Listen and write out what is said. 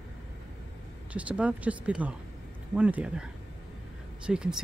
Just above, just below. One or the other. So you can see.